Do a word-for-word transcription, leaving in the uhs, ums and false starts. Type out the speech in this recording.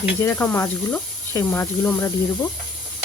ভেজে রাখা মাছগুলো, সেই মাছগুলো আমরা দিয়ে দেবো।